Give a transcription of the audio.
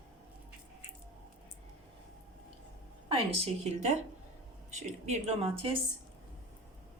Aynı şekilde şöyle bir domates.